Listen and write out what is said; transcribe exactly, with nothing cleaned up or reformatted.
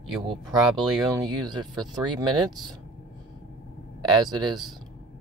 You will probably only use it for three minutes, as it is.